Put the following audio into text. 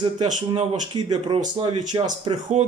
За те, що вона важкий для православ'я час приходить.